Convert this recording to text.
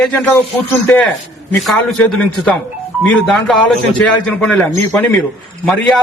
ఏజెంట్లతో కూర్చుంటే మీ కాళ్ళు చేతులు ఇంచుతాం. మీరు దాంట్లో ఆలోచన చేయాల్సిన పని లే. మీ పని మీరు మర్యాద.